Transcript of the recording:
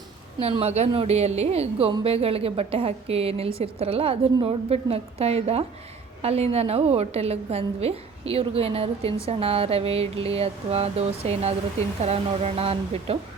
ನನ್ನ ಮಗ ನೋಡಿ ಅಲ್ಲಿ ಗೊಂಬೆಗಳಿಗೆ ಬಟ್ಟೆ ಹಾಕಿ ನಿಲ್ಲಿಸಿರ್ತಾರಲ್ಲ, ಅದನ್ನು ನೋಡ್ಬಿಟ್ಟು ನಗ್ತಾ ಇದ್ದ. ಅಲ್ಲಿಂದ ನಾವು ಹೋಟೆಲಿಗೆ ಬಂದ್ವಿ. ಇವ್ರಿಗೂ ಏನಾದ್ರು ತಿನ್ಸೋಣ, ರವೆ ಇಡ್ಲಿ ಅಥವಾ ದೋಸೆ ಏನಾದರೂ ತಿಂತಾರ ನೋಡೋಣ ಅಂದ್ಬಿಟ್ಟು.